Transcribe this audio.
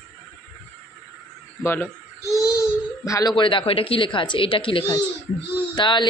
বলো, ভালো করে দেখো, এটা কি লেখা আছে? এটা কি লেখা আছে তাহলে?